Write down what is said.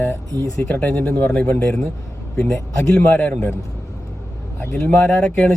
ഈ secret agent എന്ന് പറഞ്ഞ ഇവ ഉണ്ടായിരുന്നു. പിന്നെ അഖിൽ മാരാരുണ്ടായിരുന്നു. അഖിൽ മാരാരൊക്കെയാണ്.